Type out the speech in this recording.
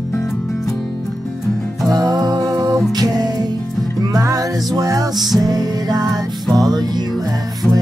Okay, you might as well say it, I'd follow you halfway.